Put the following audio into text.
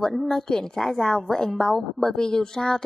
Vẫn nói chuyện xã giao với anh Bâu, bởi vì dù sao.